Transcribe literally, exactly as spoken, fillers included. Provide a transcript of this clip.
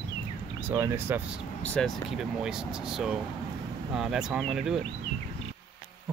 So, and this stuff says to keep it moist, so uh, that's how I'm gonna do it.